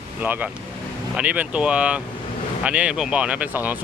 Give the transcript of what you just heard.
รอก่อน อันนี้เป็นตัว อันนี้อย่างที่ผมบอกนะเป็น